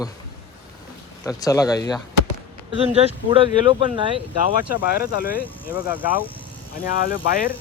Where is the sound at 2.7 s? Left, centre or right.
Centre.